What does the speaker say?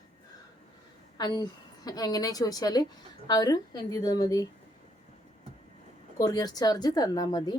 എങ്ങനെ ചോദിച്ചാൽ അവർ എന്ത് ചെയ്താൽ മതി, കൊറിയർ ചാർജ് തന്നാൽ മതി.